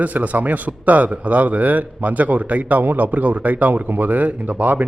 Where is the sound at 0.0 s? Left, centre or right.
Right.